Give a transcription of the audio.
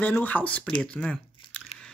Vendo o House preto, né?